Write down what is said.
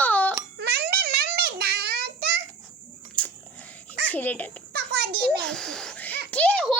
মামবে মামবে, দাঁড়াও তো। ছেলেটাকে পাকোয়া দিয়ে মেরেছি। কে?